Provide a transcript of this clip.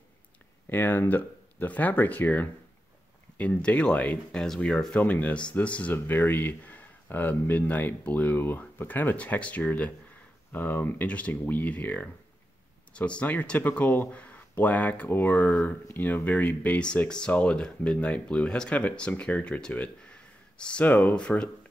And the fabric here, in daylight, as we are filming this, this is a very midnight blue, but kind of a textured, interesting weave here. So it's not your typical black or, you know, very basic solid midnight blue. It has kind of some character to it. So for